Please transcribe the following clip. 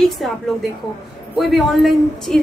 ठीक से आप लोग देखो, कोई भी ऑनलाइन चीज।